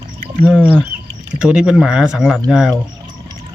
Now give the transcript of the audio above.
เออตัวนี้เป็นหมาสังหลัดยาว